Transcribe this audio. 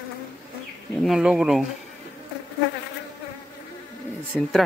Yo no logro centrar.